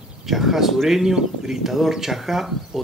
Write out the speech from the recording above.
Chajá sureño, gritador chajá o